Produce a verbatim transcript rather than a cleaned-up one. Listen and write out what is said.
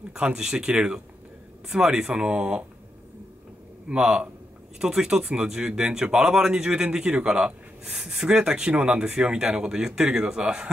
感知して切れると。つまりその、まあ、一つ一つの充電池をバラバラに充電できるから、優れた機能なんですよみたいなこと言ってるけどさ。